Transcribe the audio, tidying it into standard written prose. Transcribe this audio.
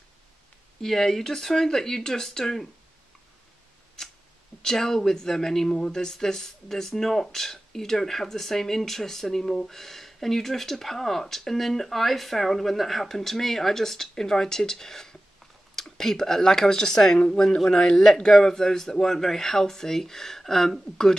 Yeah, you just find that you just don't gel with them anymore. There's not, you don't have the same interests anymore, and you drift apart. And then I found when that happened to me, I just invited people, like I was just saying, when I let go of those that weren't very healthy, good